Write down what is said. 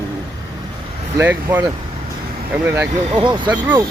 Flag પણ એમણે રાખ્યો. ઓહો, સનરૂફ.